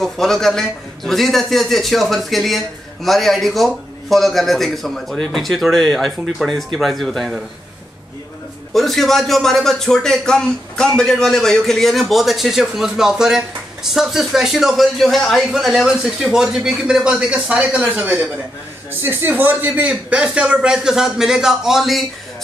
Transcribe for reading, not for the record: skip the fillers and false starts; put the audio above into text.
को फॉलो कर लें। मजीद अच्छे अच्छे अच्छे ऑफर्स के लिए हमारी आईडी को फॉलो कर लें। Thank you so much. और ये पीछे थोड़े आईफोन भी पड़े हैं, इसकी प्राइस भी बताएं ज़रा। और उसके बाद जो हमारे पास छोटे कम कम बजट वाले भाइयों के लिए ना बहुत अच्छे अच्छे फ़ोन्स में ऑफर है। सबसे स्पेशल ऑफर जो है आईफोन 11 64 GB की मेरे पास देखें सारे कलर्स अवेलेबल हैं। 64 GB best ever price के साथ मिलेगा ओनली।